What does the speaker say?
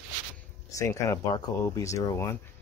Same kind of Barco OB01.